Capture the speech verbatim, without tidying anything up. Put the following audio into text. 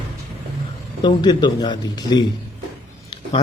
သုံး တစ် သုညဒီလေး။